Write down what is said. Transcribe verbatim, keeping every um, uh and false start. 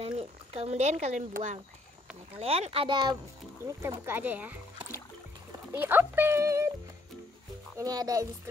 Kemudian kalian buang. Nah, kalian ada ini, kita buka aja ya. Di open. Ini ada.